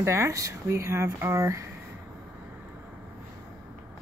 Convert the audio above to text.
Dash, we have our